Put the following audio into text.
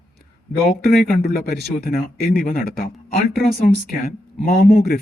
ഡോക്ടറെ കണ്ടുള്ള പരിശോധന എന്നിവ നടത്താം. Ultrasound scan, mammography.